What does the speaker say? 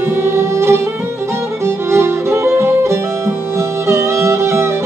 (no speech)